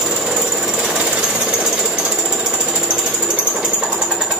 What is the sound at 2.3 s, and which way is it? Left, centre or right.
Jackhammer, right.